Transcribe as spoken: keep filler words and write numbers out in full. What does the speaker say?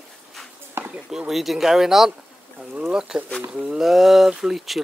A little bit of weeding going on. And look at these lovely chilies.